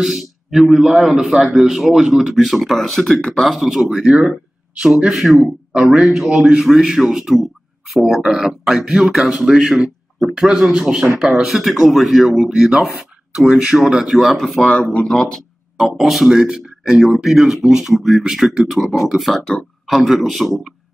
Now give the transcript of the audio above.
You rely on the fact there's always going to be some parasitic capacitance over here. So if you arrange all these ratios for ideal cancellation, the presence of some parasitic over here will be enough to ensure that your amplifier will not oscillate and your impedance boost will be restricted to about a factor 100 or so.